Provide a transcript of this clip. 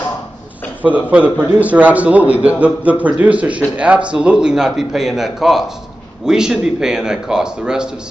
For the producer, absolutely. The producer should absolutely not be paying that cost. We should be paying that cost. The rest of